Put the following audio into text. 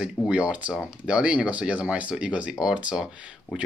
Egy új arca. De a lényeg az, hogy ez a Maisto igazi arca, úgyhogy.